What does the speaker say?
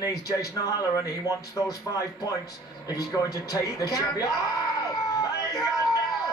Jason O'Halloran, he wants those 5 points if he's going to take the champion. Oh! And he's gone down!